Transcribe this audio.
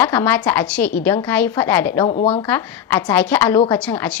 Ya kamata a ce idan ka yi faɗa da ɗan uwanka, a take a lokacin a ce.